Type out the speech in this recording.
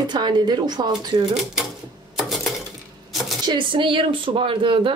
Taneleri ufaltıyorum. İçerisine yarım su bardağı da